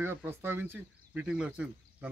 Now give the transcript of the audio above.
గారు ప్రస్తావించి మీటింగ్లో వచ్చింది.